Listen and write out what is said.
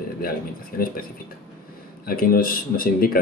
De alimentación específica. Aquí nos indica.